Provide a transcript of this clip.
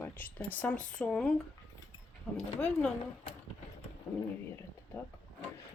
Бачите, Samsung. Вам не видно, але ви мені вірите, так?